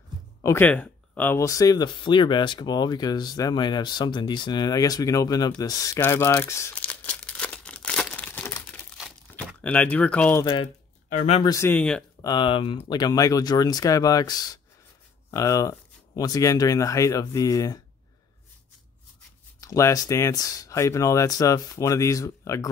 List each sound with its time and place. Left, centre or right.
0.4 s speech: centre
5.6 s crumpling: centre
9.5 s speech: centre
10.4 s speech: left
11.1 s speech: left
11.4 s speech: centre
12.3 s speech: left
19.6 s speech: centre